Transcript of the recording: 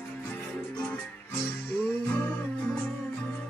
Ooh.